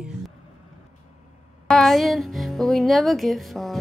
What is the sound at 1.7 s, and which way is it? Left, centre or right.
Speech, centre.